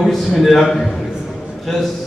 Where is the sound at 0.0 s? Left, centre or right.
Centre.